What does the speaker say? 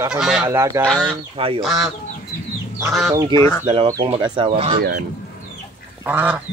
Aking mga alagang hayop. Itong geese, dalawa pong mag-asawa po yan.